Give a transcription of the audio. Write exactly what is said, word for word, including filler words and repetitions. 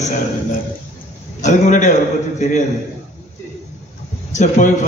Sir அப்படின்னாரு. அதுக்கு முன்னாடி அவரை பற்றி தெரியாது. சரி போய்.